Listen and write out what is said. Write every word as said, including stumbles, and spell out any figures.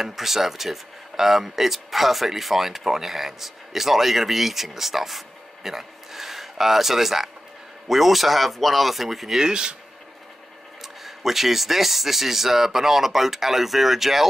Preservative. Um, it's perfectly fine to put on your hands. It's not like you're gonna be eating the stuff, you know. Uh, so there's that. We also have one other thing we can use, which is this. This is uh, Banana Boat Aloe Vera Gel.